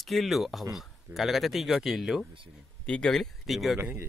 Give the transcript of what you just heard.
Kilo. Allah. Kalau kata 3 kilo. 3 kilo? 3 kilo.